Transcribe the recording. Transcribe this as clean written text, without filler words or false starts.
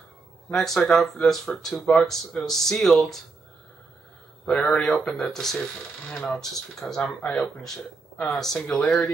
Next, I got this for $2. It was sealed, but I already opened it to see if, you know, just because I open shit. Singularity.